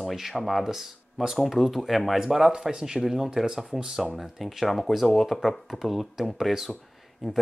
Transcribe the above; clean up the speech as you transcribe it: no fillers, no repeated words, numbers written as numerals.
Aí de chamadas. Mas como o produto é mais barato, faz sentido ele não ter essa função, né? Tem que tirar uma coisa ou outra para o produto ter um preço